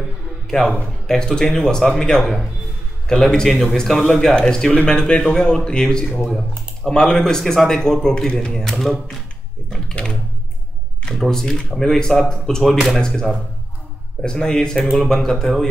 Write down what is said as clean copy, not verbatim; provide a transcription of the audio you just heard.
क्या होगा, टेक्स्ट तो चेंज होगा, साथ में क्या हो गया, कलर भी चेंज हो गया। इसका मतलब क्या, HTML भी मैनिपुलेट हो गया और ये भी हो गया। अब मान लो मेरे को इसके साथ एक और प्रॉपर्टी देनी है, मतलब एक मिनट क्या हो गया, कंट्रोल सी। अब मेरे को एक साथ कुछ और भी करना है इसके साथ, ऐसे ना ये सेमीकोलन बंद करते रहो।